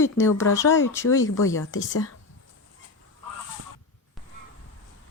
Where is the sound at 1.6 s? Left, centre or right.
Left.